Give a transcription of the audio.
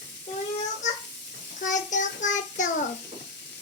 우유가 가져가죠.